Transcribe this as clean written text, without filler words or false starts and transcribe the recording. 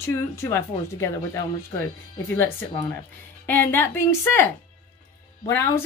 two 2x4s together with Elmer's glue if you let it sit long enough. And that being said, when I was